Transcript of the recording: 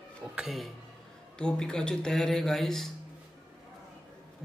Okay, तो Pikachu तैयार है गाइस।